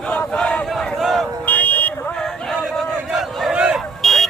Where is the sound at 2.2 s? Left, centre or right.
Centre.